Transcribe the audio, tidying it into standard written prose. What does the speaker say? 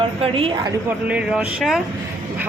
তরকারি, আলু পটলের রসা।